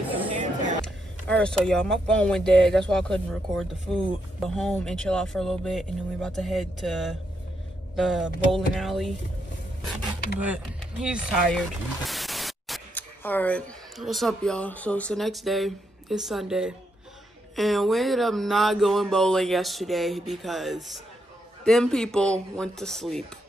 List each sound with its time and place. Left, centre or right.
1.2 s speech: centre
10.4 s speech: centre